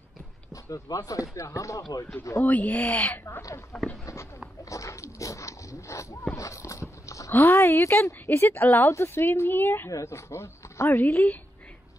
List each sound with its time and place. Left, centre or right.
0.5 s speech: left
1.8 s speech: left
2.4 s speech: left
3.7 s speech: centre
4.0 s speech: left
4.6 s dog: left
6.3 s a sound: left
7.3 s a woman's voice: left
8.8 s a woman's voice: left
9.8 s a woman's voice: left